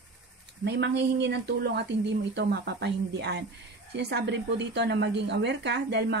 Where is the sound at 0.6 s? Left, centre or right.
Right.